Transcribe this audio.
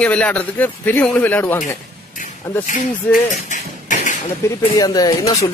விளையாடுறதுக்கு பெரியவங்களும் விளையாடுவாங்க. அந்த ஸ்விங்ஸு, அந்த பெரிய பெரிய அந்த என்ன சொல்லி.